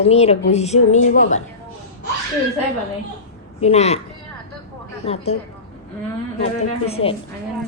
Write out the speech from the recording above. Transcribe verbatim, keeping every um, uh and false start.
มีดอกกูสิซื้อมีบ่บัด ชื่อใช่ป่ะเลย อยู่หน้า หน้าตึก อืม หน้าตึกพิเศษ อันนั้น